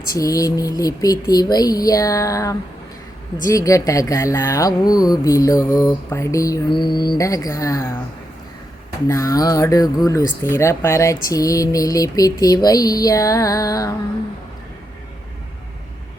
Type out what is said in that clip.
నిలిపితివయ్యా. జిగటగల ఊబిలో పడియుండగా నా అడుగులు స్థిరపరచి నిలిపితివయ్యా.